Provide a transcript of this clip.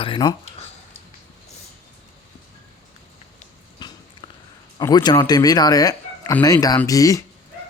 တယ်နော်အခုကျွန်တော်တင်ပေးထားတဲ့အနိုင်တန်ပြီး။